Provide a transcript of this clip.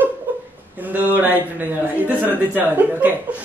എന്തോ ഉടായിപ്പുണ്ട് ഇയാളെ. ഇത് ശ്രദ്ധിച്ചാ മതി. ഓക്കെ.